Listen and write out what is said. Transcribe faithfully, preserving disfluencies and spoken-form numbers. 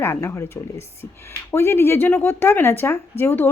রান্নাঘরে চলে এসেছি। ওই যে নিজের জন্য করতে হবে না চা, যেহেতু।